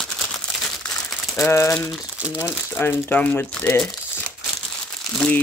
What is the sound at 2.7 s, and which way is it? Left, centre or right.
Speech, left.